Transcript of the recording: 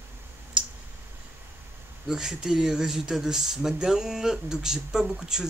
Donc c'était les résultats de SmackDown. Donc j'ai pas beaucoup de choses.